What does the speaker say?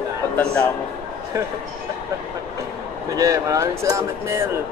Pagtanda mo. Sige, maraming salamat, Mel.